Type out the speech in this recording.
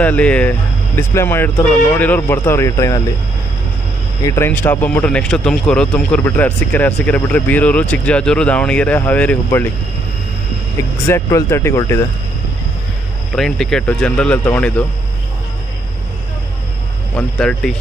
ಅಲ್ಲಿ ಡಿಸ್ಪ್ಲೇ ಮಾಡಿರ್ತಾರಲ್ಲ, ನೋಡಿರೋರು ಬರ್ತಾವ್ರೆ ಈ ಟ್ರೈನಲ್ಲಿ. ಈ ಟ್ರೈನ್ ಸ್ಟಾಪ್ ಬಂದ್ಬಿಟ್ರೆ ನೆಕ್ಸ್ಟು ತುಮಕೂರು, ತುಮಕೂರು ಬಿಟ್ಟರೆ ಅರಸೀಕೆರೆ, ಅರಸೀಕೆರೆ ಬಿಟ್ಟರೆ ಬೀರೂರು, ಚಿಕ್ಕಜಾಜೂರು, ದಾವಣಗೆರೆ, ಹಾವೇರಿ, ಹುಬ್ಬಳ್ಳಿ. ಎಕ್ಸಾಕ್ಟ್ 12:30ಗೆ ಹೊರಟಿದೆ ಟ್ರೈನ್. ಟಿಕೆಟು ಜನರಲಲ್ಲಿ ತೊಗೊಂಡಿದ್ದು 1:30.